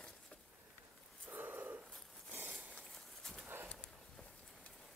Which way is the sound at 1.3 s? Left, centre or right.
Right.